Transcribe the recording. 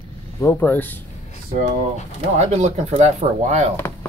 Low price. So, no, I've been looking for that for a while.